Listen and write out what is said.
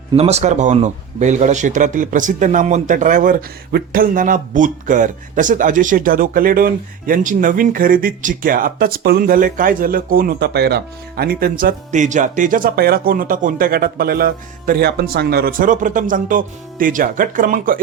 नमस्कार भावांनो, बैलगाडा क्षेत्रातील प्रसिद्ध नामवंत ड्रायव्हर विठ्ठल नाना बुतकर तसेच अजय शेठ जाधव कलेढोण यांची नवीन खरेदी चिक्या आत्ताच पळून झाले. काय झालं, कोण होता पैरा आणि त्यांचा तेजाचा पैरा कोण होता, कोणत्या गटात पळायला, तर हे आपण सांगणार आहोत. सर्वप्रथम सांगतो तेजा गट क्रमांक.